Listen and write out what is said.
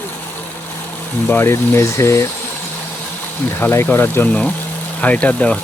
বাড়ির মেঝে ঢালাই করার জন্য হাইটার দেওয়া।